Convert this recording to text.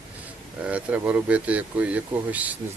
Треба робити якогось, не